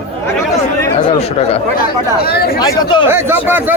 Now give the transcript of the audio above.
1100 টাকা।